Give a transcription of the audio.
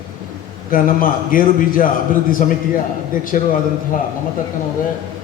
ನಮ್ಮ ಗೇರು ಬೀಜ ಅಭಿವೃದ್ಧಿ ಸಮಿತಿಯ ಅಧ್ಯಕ್ಷರು ಆದಂತಹ ಮಮತಕ್ಕನವರೇ.